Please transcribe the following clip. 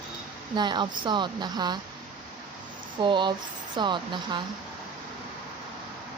Nine of Swords นะคะ Four of Swords นะคะ